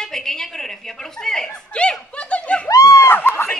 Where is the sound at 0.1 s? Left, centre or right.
Centre.